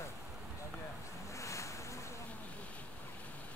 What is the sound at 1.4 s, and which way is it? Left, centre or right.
Ocean, left.